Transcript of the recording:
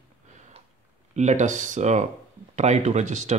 Let us try to register.